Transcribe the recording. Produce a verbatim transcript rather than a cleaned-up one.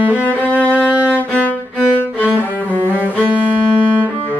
(no speech)